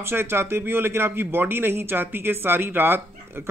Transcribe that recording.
शायद चाहते भी हो लेकिन आपकी बॉडी नहीं चाहती कि सारी रात।